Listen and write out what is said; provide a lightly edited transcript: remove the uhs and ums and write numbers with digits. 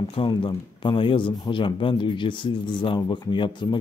Kanalından bana yazın. Hocam ben de ücretsiz yıldızname bakımı yaptırmak